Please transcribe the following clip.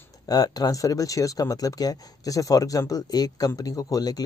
Transferable shares का मतलब क्या है? जैसे फॉर एग्जांपल एक कंपनी को खोलने के लिए।